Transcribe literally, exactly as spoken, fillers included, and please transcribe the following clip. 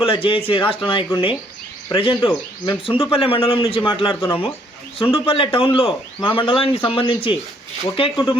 JAC రాష్ట్ర నాయకుడిని. Present మేము సుండుపల్లె మండలం నుంచి మాట్లాడుతున్నాము. సుండుపల్లె టౌన్లో మా మండలానికి సంబంధించి ఒకే కుటుంబ.